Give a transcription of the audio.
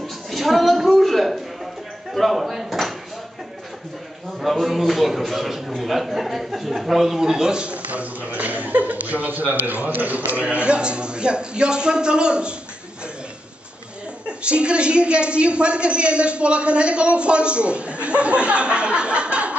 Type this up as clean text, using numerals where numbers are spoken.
Això era la brusa. Prova. Prova número 2, això s'ha acomodat. Prova número 2. Això no serà res, no? I els pantalons. Si creixia aquesta infant que feia més por la canalla que l'Alfonso.